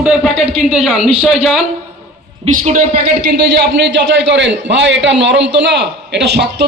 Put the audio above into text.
বিস্কুটের প্যাকেট কিনতে যান, নিশ্চয় যান। বিস্কুটের প্যাকেট কিনতে যে আপনি যাচাই করেন, ভাই এটা নরম তো না, এটা শক্ত।